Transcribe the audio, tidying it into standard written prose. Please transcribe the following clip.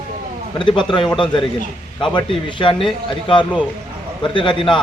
వినతి పత్రం ఇవ్వడం జరిగింది. కాబట్టి ఈ విషయాన్ని అధికారులు త్వరితగతిన.